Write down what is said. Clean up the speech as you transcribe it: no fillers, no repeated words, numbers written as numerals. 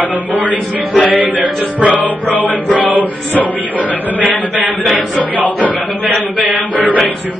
The mornings we play, they're just pro, pro, and pro. So we open up and bam, and bam, and bam. So we all open up and bam, and bam. We're ready to.